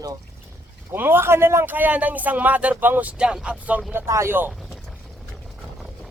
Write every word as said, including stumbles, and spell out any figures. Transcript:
Kumuha ka na lang kaya ng isang mother bangus dyan at solve na tayo.